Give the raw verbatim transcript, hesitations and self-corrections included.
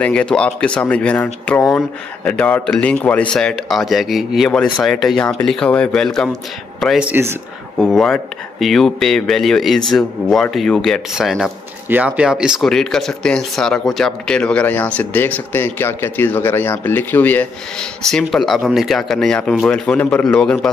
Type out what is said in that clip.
करेंगे तो आपके सामने जो है ना Tron dot link वाली साइट आ जाएगी। ये वाली साइट है, यहाँ पे लिखा हुआ है welcome, price is what you pay, value is what you get, sign up। यहाँ पे आप इसको रीड कर सकते हैं, सारा कुछ आप डिटेल वगैरह यहाँ से देख सकते हैं, क्या क्या चीज़ वगैरह यहाँ पे लिखी हुई है। सिंपल अब हमने क्या करना है, यहाँ पे mobile phone number, login।